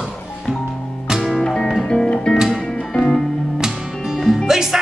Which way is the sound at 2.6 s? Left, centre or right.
Centre.